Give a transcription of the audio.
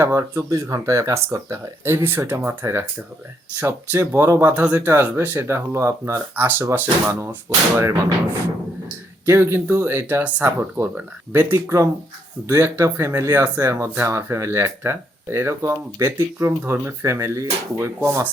আবার 24 ঘন্টায় কাজ করতে হয়। এই বিষয়টা মাথায় রাখতে হবে। সবচেয়ে বড় বাধা যেটা আসবে সেটা হলো আপনার আশেপাশের মানুষ, পরিবারের মানুষ, কেউ কিন্তু এটা সাপোর্ট করবে না। ব্যতিক্রম দুই একটা ফ্যামিলি আছে, এর মধ্যে আমার ফ্যামিলি একটা। এরকম ব্যতিক্রম ধর্মী ফ্যামিলি খুবই কম আছে।